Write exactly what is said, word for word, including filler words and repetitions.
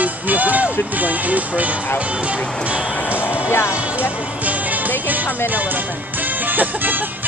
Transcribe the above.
We shouldn't be going any further out in the green. Yeah, we have to stay. They can come in a little bit.